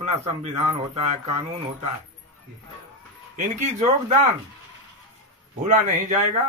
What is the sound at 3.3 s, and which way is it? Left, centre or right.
Speech, right.